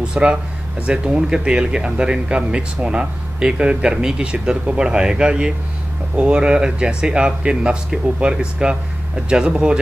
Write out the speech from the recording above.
दूसरा, ज़ैतून के तेल के अंदर इनका मिक्स होना एक गर्मी की शिद्दत को बढ़ाएगा ये, और जैसे आपके नफ्स के ऊपर इसका जज़्ब हो।